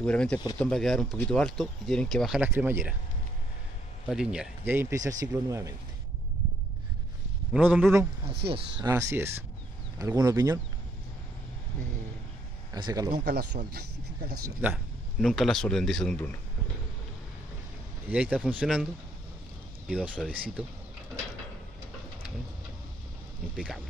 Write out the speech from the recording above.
Seguramente el portón va a quedar un poquito alto y tienen que bajar las cremalleras para alinear. Y ahí empieza el ciclo nuevamente. ¿No, don Bruno? Así es. Así es. ¿Alguna opinión? Hace calor. Nunca la suelden. Nunca la suelden. Nunca la suelden, dice don Bruno. Y ahí está funcionando. Quedó suavecito. Impecable.